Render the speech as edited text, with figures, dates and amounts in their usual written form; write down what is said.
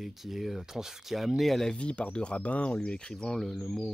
Qui est amené à la vie par deux rabbins en lui écrivant le mot.